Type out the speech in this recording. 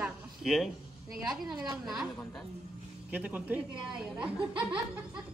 ¿Quién? De gratis no le dan nada. ¿Qué te conté?